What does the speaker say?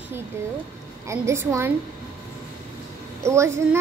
He do. And this one, it was